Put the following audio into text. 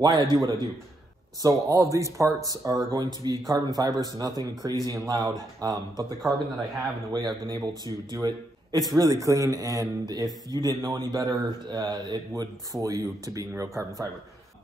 Why I do what I do. So all of these parts are going to be carbon fiber, so nothing crazy and loud. But the carbon that I have and the way I've been able to do it, it's really clean. And if you didn't know any better, it would fool you to being real carbon fiber.